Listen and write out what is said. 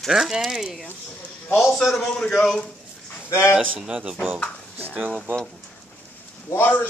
There you go. Paul said a moment ago that That's another bubble. Still a bubble. Water is